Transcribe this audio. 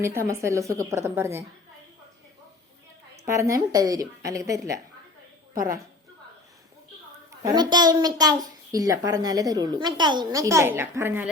ഇനി തമസല്ലോ സുഖപ്രദം പറഞ്ഞേ. പറഞ്ഞാൽ മിഠായി തരും, അല്ലെങ്കിൽ തരില്ല. പറ. മിഠായി മിഠായി. ഇല്ല, പറഞ്ഞാലേ തരുള്ളൂ. മിഠായി. ഇല്ല ഇല്ല, പറഞ്ഞാലേ.